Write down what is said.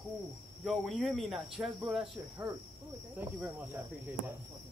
Cool. Yo, when you hit me in that chest, bro, that shit hurt. Ooh, thank you very much. I appreciate that.